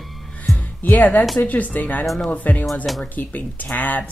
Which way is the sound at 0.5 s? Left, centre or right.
Centre.